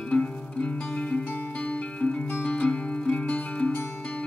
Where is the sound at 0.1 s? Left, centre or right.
Left.